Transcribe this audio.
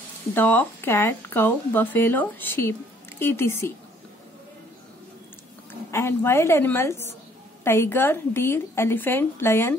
Dog, cat, cow, buffalo, sheep, etc. And wild animals: tiger, deer, elephant, lion.